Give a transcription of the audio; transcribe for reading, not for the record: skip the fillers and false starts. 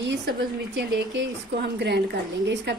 ये सब्ज़ मिर्चें लेके इसको हम ग्राइंड कर लेंगे, इसका।